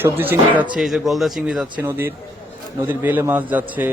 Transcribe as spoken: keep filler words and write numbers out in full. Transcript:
সবজি চিংড়ি যাচ্ছে, এই যে গলদা চিংড়ি যাচ্ছে, নদীর নদীর বেলে মাছ যাচ্ছে।